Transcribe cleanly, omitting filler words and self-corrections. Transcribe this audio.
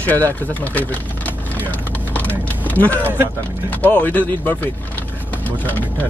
Share that because that's my favorite. Yeah. Oh, he doesn't eat barfi.